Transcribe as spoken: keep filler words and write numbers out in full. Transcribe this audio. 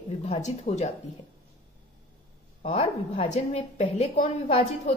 विभाजित हो जाती है। और विभाजन में पहले कौन विभाजित होता?